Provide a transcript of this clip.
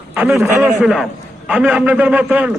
আমি ভালো ছিলাম, আমি আপনাদের মতন।